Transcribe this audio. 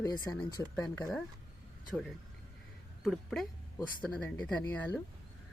వేసానని చెప్పాను కదా, చూడండి ఇప్పుడిప్పుడే వస్తున్నదండి ధనియాలు.